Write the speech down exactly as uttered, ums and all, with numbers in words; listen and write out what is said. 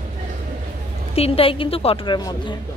তিনটাই কিন্তু কটনের মধ্যে।